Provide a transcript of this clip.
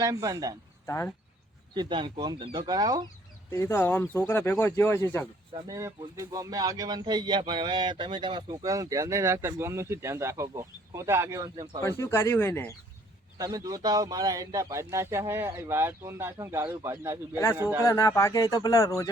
એમ પણ તાન. તાણ. શું તાન કોમ ધંધો કરાવો? એ તો આમ છોકરા ભેગો જેવો છે ચક. તમે હવે ભૂલથી ગોમમાં આગેવાન થઈ ગયા, પણ હવે તમે તમારા છોકરાનું ધ્યાન નહીં રાખતા, ગોમનું શું ધ્યાન રાખો કહો? ખોટા આગેવાન છે એમ ફરો. પણ શું કર્યું એને? તમે જોતા હો, મારા એંડા ભાજ નાખ્યા હે, એ વાયર તોડ નાખ્યો ને ગાડું ભાજ નાખ્યું બે જણા. પેલા છોકરા ના પાકે એ તો પેલા રોજ.